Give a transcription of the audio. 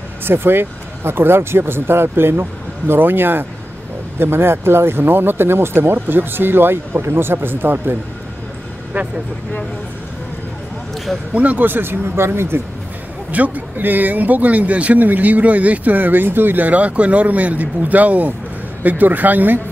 Se fue, acordaron que se iba a presentar al Pleno. Noroña de manera clara dijo, no, no tenemos temor. Pues yo creo que sí lo hay, porque no se ha presentado al Pleno. Gracias. Una cosa, si me permiten. Yo, un poco la intención de mi libro y de este evento, y le agradezco enorme al diputado Héctor Jaime.